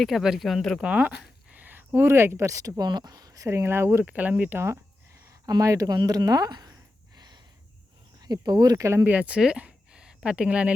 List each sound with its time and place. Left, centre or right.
0.0 s speech: centre
0.8 s speech: centre
4.0 s speech: centre
5.3 s speech: right
7.2 s a sound: right
8.2 s speech: right
9.0 s a sound: centre
10.2 s speech: centre